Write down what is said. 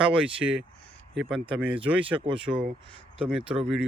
હોય છે, એ પણ તમે જોઈ શકો છો. તો મિત્રો, વીડિયો.